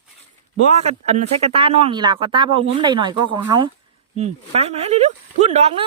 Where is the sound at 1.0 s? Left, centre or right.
Right.